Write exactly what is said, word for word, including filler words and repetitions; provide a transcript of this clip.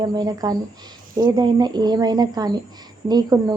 కానీ, ఏదైనా ఏమైనా కానీ నీకు.